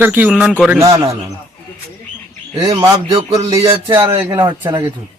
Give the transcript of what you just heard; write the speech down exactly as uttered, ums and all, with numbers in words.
কি উন্নয়ন করেনি? না না না না। এই মাপ যোগ করে নিয়ে যাচ্ছে, আর এখানে হচ্ছে না কিছু।